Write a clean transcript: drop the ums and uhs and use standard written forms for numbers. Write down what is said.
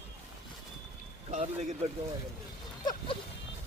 కార్లు దగ్గర పెట్టుకోవాలి.